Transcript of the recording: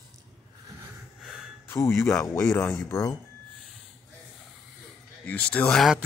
Pooh, you got weight on you, bro. You still happy?